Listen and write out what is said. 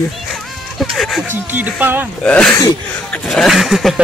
Ciki depan, Bang.